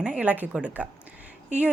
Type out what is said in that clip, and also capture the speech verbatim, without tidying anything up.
ഇളക്കി കൊടുക്കാം. ഈ.